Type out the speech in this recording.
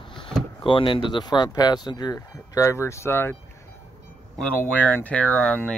Going into the front passenger driver's side, little wear and tear on the